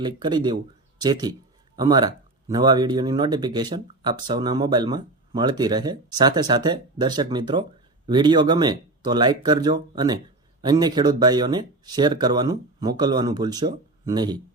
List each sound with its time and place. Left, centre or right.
0.0 s speech: centre